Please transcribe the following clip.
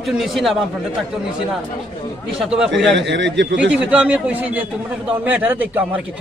কিছু নিছি না, বামফ্রন্টের থাকতেও নিছি না, রিক্সা তো ভাই কইরা নিছি। বিজেপি তো আমি কইছি যে তোমরা শুধু আমার মেয়েটারে দেখতো, আমার কিছু।